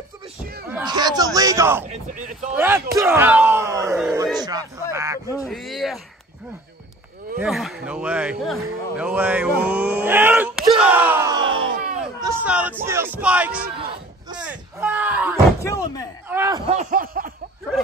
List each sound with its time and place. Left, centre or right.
0.4 s a sound: right
0.7 s speech: centre
2.1 s a sound: right
2.5 s a sound: centre
5.4 s speech: centre
7.3 s speech: centre
14.4 s door: centre
15.6 s speech: centre
16.3 s speech: centre; by 17.3 s right